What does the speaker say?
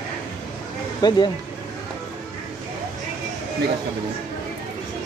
Pwede yan. May cash ka ba dyan?